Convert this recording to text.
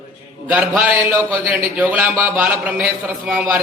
గర్భాలయంలో కొలిచేయండి జోగులాంబ బాలబ్రహ్మేశ్వర స్వామి వారి.